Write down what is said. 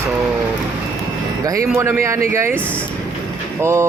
So gahimo na mi ani, guys. O.